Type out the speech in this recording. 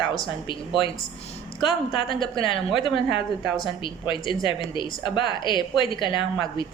Pink Points. Kung tatanggap ka na ng more than 100,000 Pink Points in 7 days, aba, eh, pwede ka nang mag-withdraw.